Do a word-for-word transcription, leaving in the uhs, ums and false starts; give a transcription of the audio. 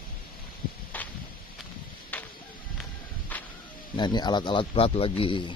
Nah, ini alat-alat berat lagi.